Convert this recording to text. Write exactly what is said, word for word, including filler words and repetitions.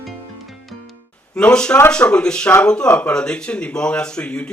নমস্কার, সকলকে স্বাগত। আপনারা দেখছেন দি বং অ্যাস্ট্রো ইউটিউব।